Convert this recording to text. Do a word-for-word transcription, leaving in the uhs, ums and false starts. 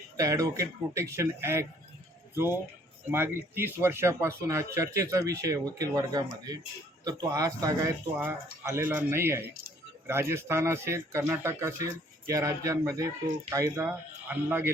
तर advocate protection act जो मागील तीस वर्षापासून हा चर्चेचा विषय आहे वकील वर्गामध्ये, तर तो आज तागायत तो आ आलेला नाही आहे. राजस्थान असेल, कर्नाटक असेल, या राज्यांमध्ये तो कायदा आणला गेला.